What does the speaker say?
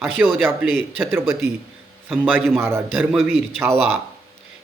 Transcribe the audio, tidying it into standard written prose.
असे होते आपले छत्रपती संभाजी महाराज, धर्मवीर छावा.